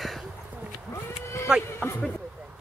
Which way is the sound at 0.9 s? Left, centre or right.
Left.